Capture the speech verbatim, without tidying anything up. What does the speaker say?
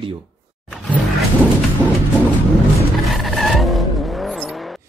Video.